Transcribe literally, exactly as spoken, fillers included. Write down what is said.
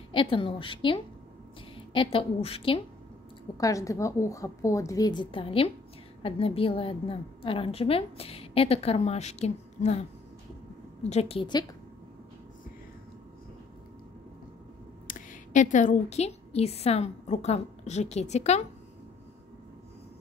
Это ножки, это ушки. У каждого уха по две детали. Одна белая, одна оранжевая. Это кармашки на жакетик. Это руки и сам рукав жакетика.